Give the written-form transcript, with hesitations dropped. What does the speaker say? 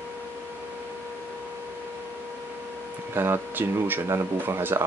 你看它进入选单的部分还是。